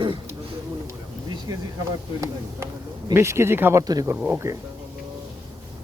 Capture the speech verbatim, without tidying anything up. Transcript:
বিশ কেজি খাবার তৈরি করবো। বিশ কেজি খাবার তৈরি করবো, ওকে।